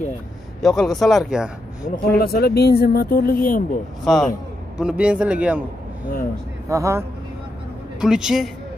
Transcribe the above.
Yoqilg'i solarka. Buni xohlasalar benzin motorligi ham bor. Ha. Buni benzinligi ham bor. Ha. Aha. Pulichi?